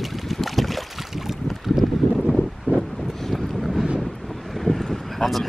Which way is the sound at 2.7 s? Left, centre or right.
Left.